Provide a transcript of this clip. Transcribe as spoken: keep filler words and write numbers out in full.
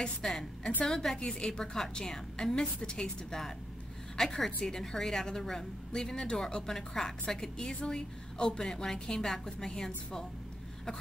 Thin, and some of Becky's apricot jam. I miss the taste of that. I curtsied and hurried out of the room, leaving the door open a crack so I could easily open it when I came back with my hands full.